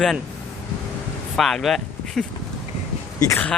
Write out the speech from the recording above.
พื่อน ฝากด้วย อีกค่า